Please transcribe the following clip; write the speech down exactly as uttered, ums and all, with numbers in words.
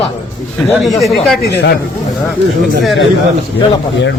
ಇದೆ, ರಿಕಾರ್ಡ್ ಇದೆ ಸರ್. ಹೇಳಪ್ಪ. ಎರಡು.